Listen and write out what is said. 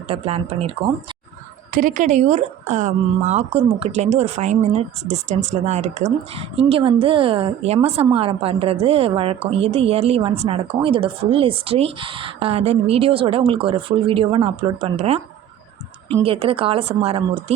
Plan பண்ணியிருக்கோம். திருக்கடையூர் ஆக்கூர் முக்கிட்லேருந்து ஒரு 5 minutes டிஸ்டன்ஸில் தான் இருக்குது. இங்கே வந்து யமசம்ஹாரம் பண்ணுறது வழக்கம். இது இயர்லி ஒன்ஸ் நடக்கும். இதோட ஃபுல் ஹிஸ்ட்ரி தென் வீடியோஸோட உங்களுக்கு ஒரு ஃபுல் வீடியோவாக நான் அப்லோட் பண்ணுறேன். இங்கே இருக்கிற காலசம்ஹாரமூர்த்தி.